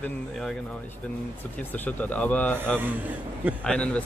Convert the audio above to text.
Ja genau, ich bin zutiefst erschüttert, aber einen